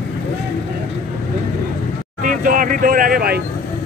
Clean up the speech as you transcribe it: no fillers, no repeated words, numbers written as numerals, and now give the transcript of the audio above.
300 आखिरी दो रह गए भाई।